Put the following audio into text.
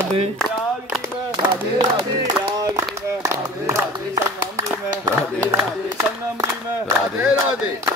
Prayag जी में राधे राधे, प्रयाग जी में राधे राधे, संगम जी में राधे राधे, संगम जी में राधे राधे।